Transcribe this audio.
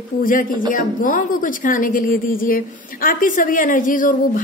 पूजा कीजिए, आप गौ को कुछ खाने के लिए दीजिए, आपकी सभी एनर्जीज और वो।